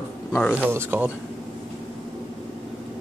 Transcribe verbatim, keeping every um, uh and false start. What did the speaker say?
Whatever the hell it's called.